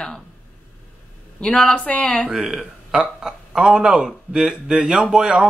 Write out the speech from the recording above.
You know what I'm saying? Yeah. I don't know. The YoungBoy, I don't